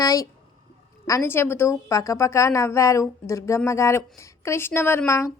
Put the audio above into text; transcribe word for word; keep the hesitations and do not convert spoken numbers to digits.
అని చెబుతూ పకపక నవ్వారు దుర్గమ్మ గారు. కృష్ణవర్మ.